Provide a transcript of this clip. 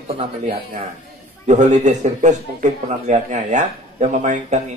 Pernah melihatnya. Di Holiday Circus mungkin pernah melihatnya ya. Yang memainkan.